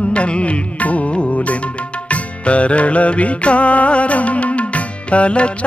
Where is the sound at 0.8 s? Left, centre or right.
Left.